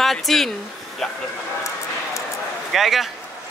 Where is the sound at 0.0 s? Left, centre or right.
Centre.